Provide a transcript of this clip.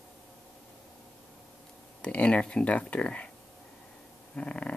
the inner conductor.